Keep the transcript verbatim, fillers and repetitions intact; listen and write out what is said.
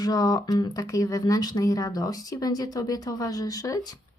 mm, takiej wewnętrznej radości będzie Tobie towarzyszyć.